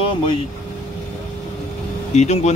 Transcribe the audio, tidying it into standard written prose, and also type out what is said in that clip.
뭐 2등분.